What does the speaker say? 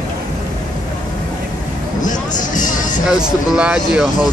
That's the Bellagio.